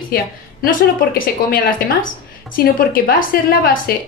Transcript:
No solo porque se come a las demás, sino porque va a ser la base.